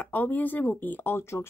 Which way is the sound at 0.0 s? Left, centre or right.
Left.